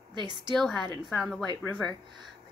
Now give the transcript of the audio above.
They still hadn't found the White River.